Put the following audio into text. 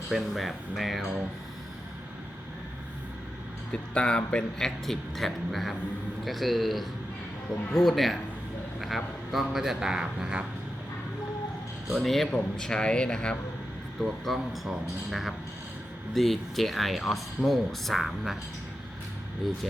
เป็นแบบแนว ติดตามเป็น Active Track นะครับ ก็คือผมพูดเนี่ยนะครับ กล้องก็จะตามนะครับ ตัวนี้ผมใช้นะครับตัวกล้องของนะครับ DJI Osmo 3 นะ DJI.